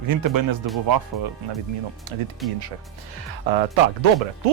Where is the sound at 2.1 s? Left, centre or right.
Right.